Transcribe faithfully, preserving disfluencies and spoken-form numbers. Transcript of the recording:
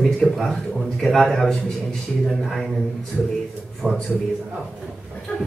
Mitgebracht und gerade habe ich mich entschieden, einen zu lesen, vorzulesen.